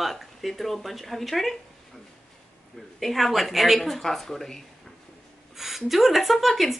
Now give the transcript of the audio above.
They throw a bunch of, have you tried it? They have one, and they put Costco to eat. Dude, that's a fucking.